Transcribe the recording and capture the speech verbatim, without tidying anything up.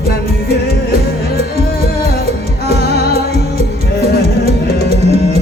นั่นคือ อายเออ